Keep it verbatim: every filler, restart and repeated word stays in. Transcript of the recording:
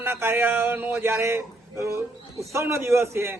કાર્યનો જ્યારે અ, ઉત્સવનો દિવસ છે.